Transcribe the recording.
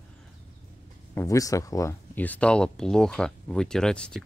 Высохло и стало плохо вытирать стекло.